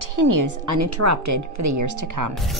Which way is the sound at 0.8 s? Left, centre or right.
Right.